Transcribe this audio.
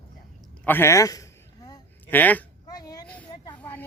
เอาแห แห ก็แหนี่เหลือจากวัน